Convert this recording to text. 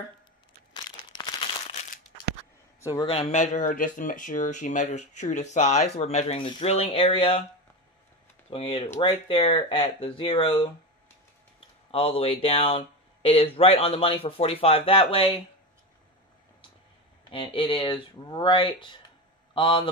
So we're going to measure her just to make sure she measures true to size. So we're measuring the drilling area. So we're going to get it right there at the 0, all the way down. It is right on the money for 45 that way. And it is right on the